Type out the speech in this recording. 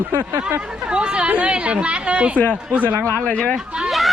ปูเสือเลยหลังร้านเลย ปูเสือหลังร้านเลยใช่ไหม